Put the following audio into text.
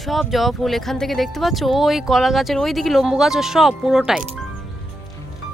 সব জবা ফুল এখান থেকে দেখতে পাচ্ছ, ওই কলা গাছের ওই দিকে লম্বু গাছ, সব পুরোটাই।